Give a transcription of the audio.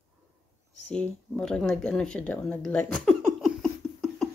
See, murag nag-ano siya daw, nag-light.